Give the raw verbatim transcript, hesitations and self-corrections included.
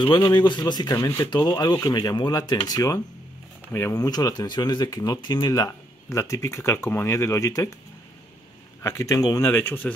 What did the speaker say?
Pues bueno amigos, es básicamente todo. Algo que me llamó la atención, me llamó mucho la atención, es de que no tiene la, la típica calcomanía de Logitech. Aquí tengo una, de hecho, ustedes.